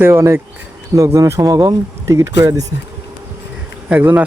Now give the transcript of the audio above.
অনেক লোকজনের সমাগম, টিকিট করে দিছে একজন।